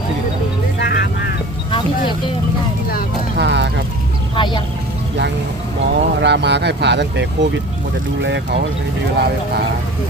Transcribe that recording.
ซ่ามาก เอาพี่เทเก้ไม่ได้ ผ่าครับ พายัง ยังหมอรามาก็ให้ผ่าตั้งแต่โควิดหมดแต่ดูแลเขาไม่มีเวลาไปผ่า